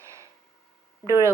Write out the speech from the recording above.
เร็